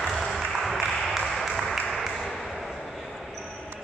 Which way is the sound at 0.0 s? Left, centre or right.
Centre.